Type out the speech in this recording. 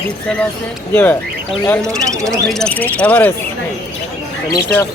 Deep আছে। জি ভাই। তারপরে ইয়েলো ফেজ আছে। এভারেজ নিচে আছে।